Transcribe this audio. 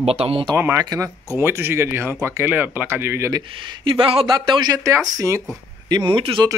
Montar uma máquina com 8 GB de RAM, com aquela placa de vídeo ali, e vai rodar até o GTA V e muitos outros.